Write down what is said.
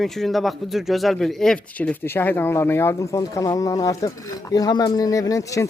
Bugünkü gündə bax bu cür gözəl bir ev tikilibdir. Şəhid Analarına Yardım Fondu kanalından artıq İlham əminin evinin tikinti.